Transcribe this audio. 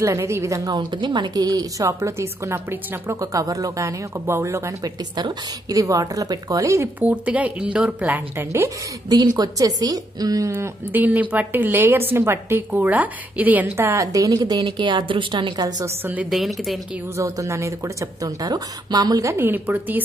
అనేది ఈ విధంగా ఉంటుంది. మనకి షాప్ లో తీసుకున్నప్పుడు ఇచ్చినప్పుడు ఒక కవర్ లో కానీ ఒక బౌల్లో కానీ పెట్టిస్తారు. ఇది వాటర్ లో పెట్టుకోవాలి. ఇది పూర్తిగా ఇండోర్ ప్లాంట్ అండి. దీనికి వచ్చేసి దీన్ని బట్టి లేయర్స్ ని బట్టి కూడా ఇది ఎంత దేనికి దేనికి అదృష్టాన్ని కలిసి వస్తుంది, దేనికి దేనికి యూజ్ అవుతుంది అనేది కూడా చెప్తుంటారు. మామూలుగా నేను ఇప్పుడు